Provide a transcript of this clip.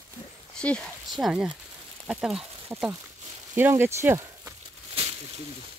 씨 아니야. 아따가, 아따가. 이런 게 치여.